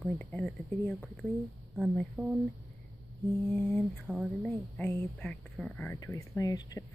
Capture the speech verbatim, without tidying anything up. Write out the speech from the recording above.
Going to edit the video quickly on my phone and call it a night. I packed for our Joyce Myers trip.